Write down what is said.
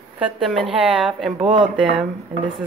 Cut them in half and boiled them, and this is